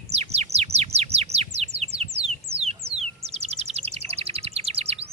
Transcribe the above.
(no speech)